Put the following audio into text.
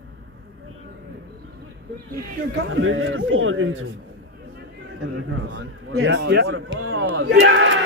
You're gone. Ball into him. Get it across. Yeah. What a ball! Yeah!